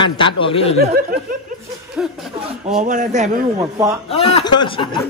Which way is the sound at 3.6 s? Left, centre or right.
Centre.